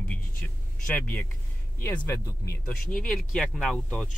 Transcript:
Widzicie, przebieg jest według mnie dość niewielki jak na auto.